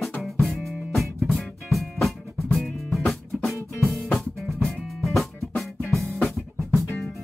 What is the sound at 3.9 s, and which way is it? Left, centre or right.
Drum, centre.